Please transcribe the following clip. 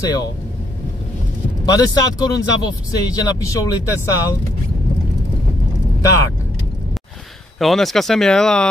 Jo. 50 korun za ovci, že napíšou Litesal. Tak. Jo, dneska jsem jel a